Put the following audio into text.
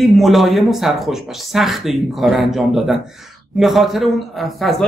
ملایم و سرخوش باش. سخت این کار انجام دادن به خاطر اون فضای.